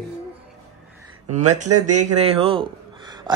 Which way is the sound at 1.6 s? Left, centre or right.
Right.